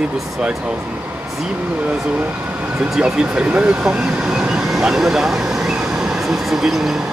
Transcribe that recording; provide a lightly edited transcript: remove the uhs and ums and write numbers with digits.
Bis 2007 oder so sind die auf jeden Fall immer gekommen, waren immer da. Sind so gegen